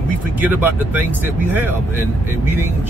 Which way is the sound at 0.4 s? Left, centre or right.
Centre.